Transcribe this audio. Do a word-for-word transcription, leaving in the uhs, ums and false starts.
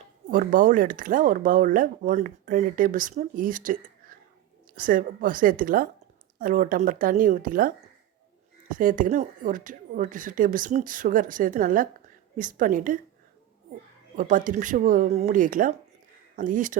ஒரு பவுல் எடுத்துக்கலாம். ஒரு பவுலில் ஒன் ரெண்டு table spoon east சே சேர்த்துக்கலாம். அதில் ஒரு டம்ளர் தண்ணி ஊற்றிக்கலாம். சேர்த்துக்கின்னு ஒரு ஒரு table spoon sugar சேர்த்து நல்லா மிக்ஸ் பண்ணிவிட்டு ஒரு பத்து நிமிஷம் மூடி வைக்கலாம். அந்த ஈஸ்ட்.